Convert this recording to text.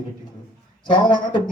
పెట్టిండు. సోమవారం అంటే.